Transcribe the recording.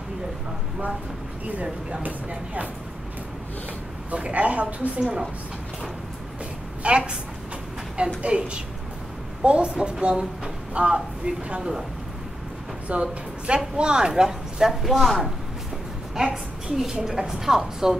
Much easier to be understand here. Okay, I have two signals, X and H. Both of them are rectangular. So step one, right? Step one, xt change to x tau. So